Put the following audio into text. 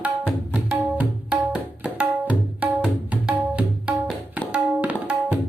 (no speech)